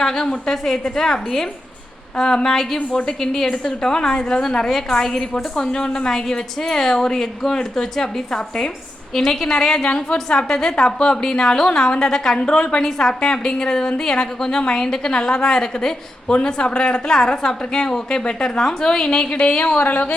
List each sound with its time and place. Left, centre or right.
0.0 s a woman's voice: centre
12.8 s a woman's voice: centre
17.1 s a woman's voice: centre; by 20.0 s left